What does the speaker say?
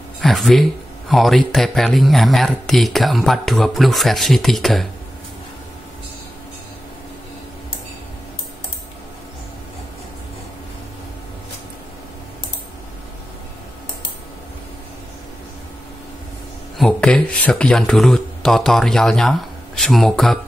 FW Ori TP-Link MR3420 versi 3. Oke, sekian dulu tutorialnya. Semoga